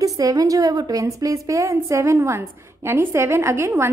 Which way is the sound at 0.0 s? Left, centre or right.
Right.